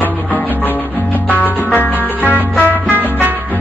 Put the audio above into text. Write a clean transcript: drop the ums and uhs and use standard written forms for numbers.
(no speech)